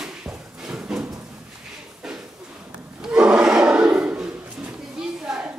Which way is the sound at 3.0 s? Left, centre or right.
Centre.